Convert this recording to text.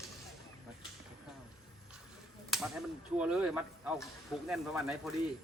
มัดคร่าวๆมัดให้มันชัวร์เลย มัดเอาผูกแน่นประมาณไหนพอดี